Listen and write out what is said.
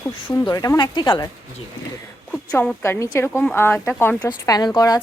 খুব সুন্দর, এটা মনে একটি কালার, খুব চমৎকার। নিচে এরকম একটা কন্ট্রাস্ট প্যানেল করা।